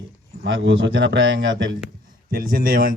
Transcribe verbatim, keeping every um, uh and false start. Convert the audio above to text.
మాకు సూచనప్రాయంగా తెలి తెలిసింది ఏమంటే.